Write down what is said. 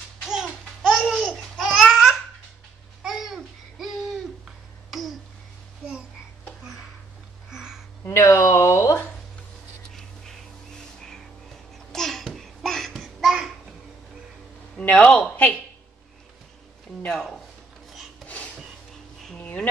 No. No. Hey. No. You